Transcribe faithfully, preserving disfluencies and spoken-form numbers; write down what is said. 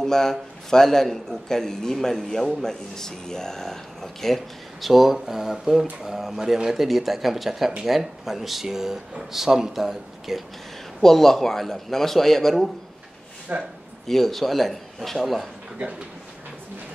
Falan ukallimal yawma insiya. Okey. So uh, apa uh, Maryam kata dia takkan bercakap dengan manusia. Samta. Okey. Wallahu alam. Nak masuk ayat baru? Ya, soalan. Masya-Allah.